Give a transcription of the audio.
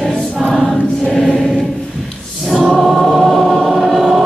Spante.